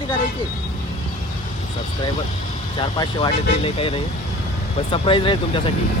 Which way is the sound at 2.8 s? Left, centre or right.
Centre.